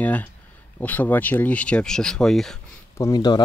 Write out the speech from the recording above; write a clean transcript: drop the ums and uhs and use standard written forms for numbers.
Usuwać liście przy swoich pomidorach.